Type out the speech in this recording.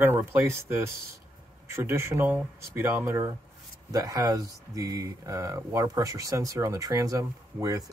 We're going to replace this traditional speedometer that has the water pressure sensor on the transom with